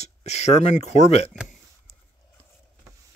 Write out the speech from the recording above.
Sherman Corbett.